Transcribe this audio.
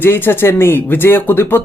വിജയിച്ച ചെന്നൈ വിജയക്കുതിപ്പ്.